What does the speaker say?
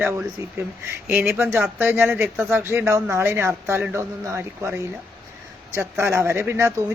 പോലും CPM. ഇനിയിപ്പം ചത്ത് കഴിഞ്ഞാലും രക്തസാക്ഷി ഉണ്ടാവും. നാളെ ഇനി ഹർത്താലുണ്ടോന്നൊന്നും ആർക്കും അറിയില്ല. ചത്താൽ അവരെ പിന്നെ തൂങ്ങി.